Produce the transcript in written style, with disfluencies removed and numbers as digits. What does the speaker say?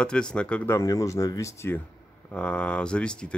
Соответственно, когда мне нужно завести,